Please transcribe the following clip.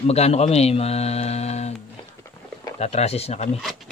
Magano kami, tatrasis na kami.